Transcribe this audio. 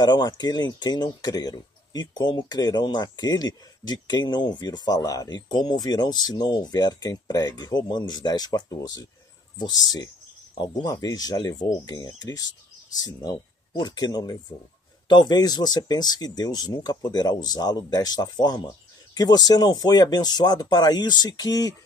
Aquele em quem não creram? E como crerão naquele de quem não ouviram falar? E como ouvirão se não houver quem pregue? Romanos 10, 14. Você alguma vez já levou alguém a Cristo? Se não, por que não levou? Talvez você pense que Deus nunca poderá usá-lo desta forma, que você não foi abençoado para isso e que